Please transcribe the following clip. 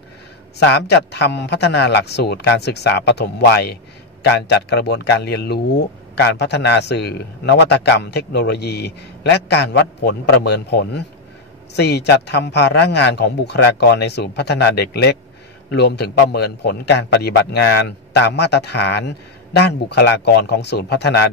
3. จัดทำพัฒนาหลักสูตรการศึกษาปฐมวัย การจัดกระบวนการเรียนรู้ การพัฒนาสื่อ นวัตกรรมเทคโนโลยี และการวัดผลประเมินผล 4. จัดทำภาระงานของบุคลากรในศูนย์พัฒนาเด็กเล็ก รวมถึงประเมินผลการปฏิบัติงานตามมาตรฐานด้านบุคลากรของศูนย์พัฒนา